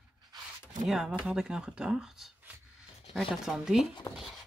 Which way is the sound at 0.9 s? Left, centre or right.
Centre.